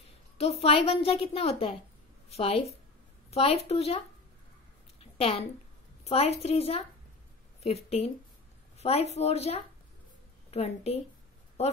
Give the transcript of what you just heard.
तो 5 1 जा कितना होता है 5, 5 2 जा 10, 5 3 जा 15, 5 4 जा 20 और।